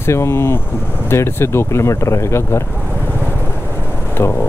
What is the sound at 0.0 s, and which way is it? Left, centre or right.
Speech, left.